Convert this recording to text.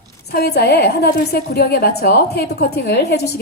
사회자의 하나 둘 셋 구령에 맞춰 테이프 커팅을 해주시기.